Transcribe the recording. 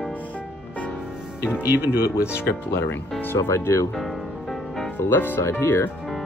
You can even do it with script lettering. So if I do the left side here,